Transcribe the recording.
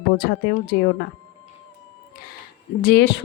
বোঝাতেও যেও না। যে।